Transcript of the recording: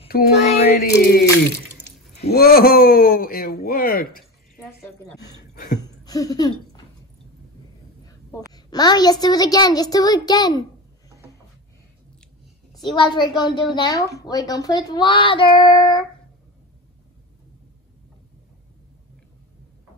20. Whoa, it worked. Let's look it up. Mommy, let's do it again. Let's do it again. See what we're going to do now? We're going to put water.